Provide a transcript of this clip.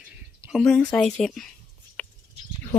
ผมเพิ่งใส่เสร็จ